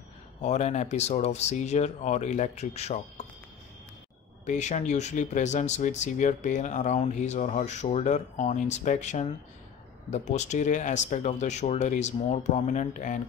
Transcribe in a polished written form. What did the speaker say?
or an episode of seizure or electric shock. Patient usually presents with severe pain around his or her shoulder. On inspection, the posterior aspect of the shoulder is more prominent and